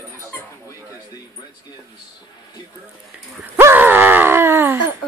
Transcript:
Ah!